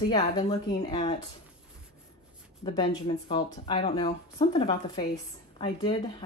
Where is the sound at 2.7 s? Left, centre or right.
Centre.